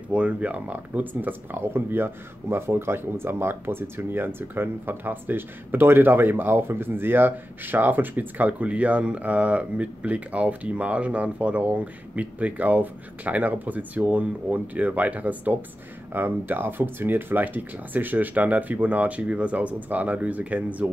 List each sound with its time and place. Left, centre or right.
0.1 s speech: right
16.1 s speech: right